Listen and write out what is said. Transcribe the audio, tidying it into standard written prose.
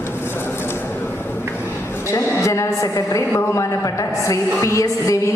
General secretary ബഹുമാനപ്പെട്ട Shri PS.